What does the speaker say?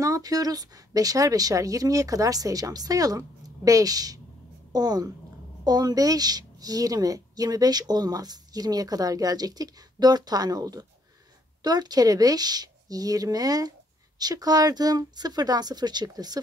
Ne yapıyoruz? Beşer beşer 20'ye kadar sayacağım. Sayalım. 5, 10, 15, 20. 25 olmaz. 20'ye kadar gelecektik. 4 tane oldu. 4 kere 5, 20. Çıkardım. 0'dan 0 çıktı.